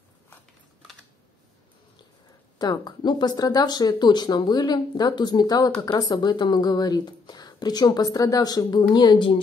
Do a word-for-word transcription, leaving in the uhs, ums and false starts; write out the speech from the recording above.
Так, ну пострадавшие точно были, да, туз металла как раз об этом и говорит. Причем пострадавших был не один.